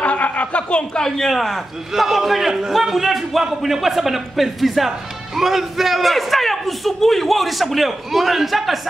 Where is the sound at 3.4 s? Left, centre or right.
Centre.